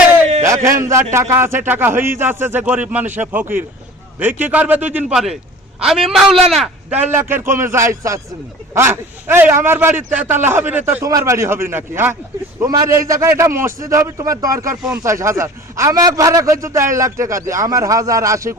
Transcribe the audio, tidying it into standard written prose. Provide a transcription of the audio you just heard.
দেখেন যার টাকা আছে টাকা হয়েই যাচ্ছে, যে গরিব মানুষে ফকির বিক্রি করবে 2 দিন পরে। আমি মাওলানা 1.5 লাখের কমে যাই চাচ্ছি। হ্যাঁ, এই আমার বাড়ি তেতালা হবে না তো তোমার বাড়ি হবে নাকি? হ্যাঁ, তোমার এই জায়গায় এটা মসজিদ হবে, তোমার দরকার 50,000, আমাকে ভাড়া করছো 1.5 লাখ টাকা দিয়ে, আমার হাজার আশি।